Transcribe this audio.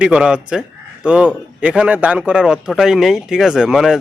করা হচ্ছে। তো এখানে দান করার অর্থটাই নেই, ঠিক আছে? মানে।